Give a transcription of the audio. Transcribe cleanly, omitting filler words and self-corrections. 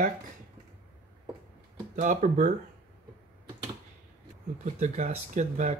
Back the upper burr. We'll put the gasket back.